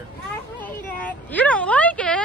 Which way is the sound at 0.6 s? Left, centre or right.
Centre.